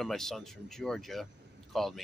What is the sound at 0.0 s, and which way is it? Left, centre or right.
Speech, centre.